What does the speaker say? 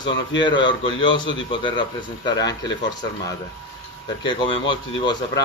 Sono fiero e orgoglioso di poter rappresentare anche le Forze Armate, perché come molti di voi sapranno,